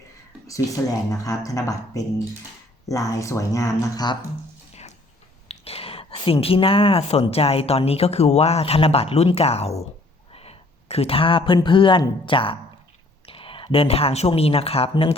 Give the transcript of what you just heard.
สวิตเซอร์แลนด์นะครับ ธนบัตรเป็น ลายสวยงามนะครับ สิ่งที่น่าสนใจตอนนี้ก็คือว่าธนบัตรรุ่นเก่า คือถ้าเพื่อนๆจะ เดินทางช่วงนี้นะครับเนื่อง